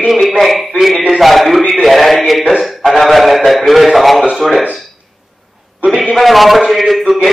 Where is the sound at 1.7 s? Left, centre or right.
Centre.